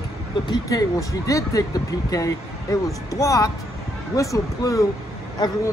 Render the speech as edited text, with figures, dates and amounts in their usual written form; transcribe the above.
the PK. Well, she did take the PK. It was blocked. Whistle blew. Everyone